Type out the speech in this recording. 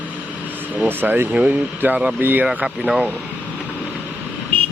สงสัยหิวจาระบีแล้วครับพี่น้อง